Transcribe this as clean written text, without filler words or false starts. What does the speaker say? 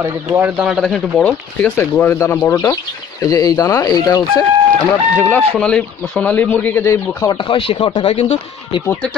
আর এই যে গ্রোয়ারের দানাটা দেখেন একটু বড়, ঠিক আছে, গ্রোয়ারের দানা বড়টা, এই যে এই দানা, এইটা হচ্ছে আমরা যেগুলো সোনালি মুরগিকে যে খাবারটা খাওয়াই সে খাবারটা খাই, কিন্তু এই প্রত্যেকটা।